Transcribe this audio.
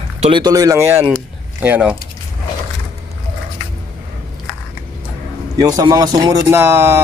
Tuloy-tuloy lang yan. Ayan o. Yung sa mga sumunod na